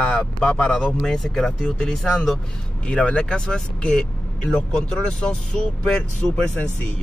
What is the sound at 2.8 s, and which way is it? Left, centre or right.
Speech, left.